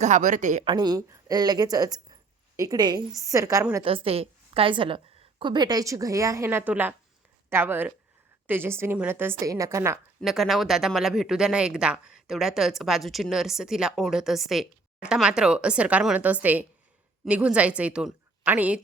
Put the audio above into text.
घाबरते आणि लगेचच इकडे सरकार म्हणत असते, काय झालं, खूप भेटायची घाई आहे ना तुला? त्यावर तेजस्विनी म्हणत असते, नका ना, नका ना ओ दादा, मला भेटू द्या ना एकदा. तेवढ्यातच बाजूची नर्स तिला ओढत असते. आता मात्र सरकार म्हणत असते, निघून जायचं इथून. आणि